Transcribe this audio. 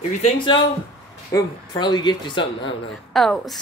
If you think so, we'll probably get you something. I don't know. Oh.